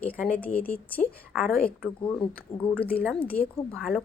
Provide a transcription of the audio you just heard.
এখানে দিয়ে দিচ্ছি আরও একটু গুড় দিলাম, দিয়ে খুব ভালো।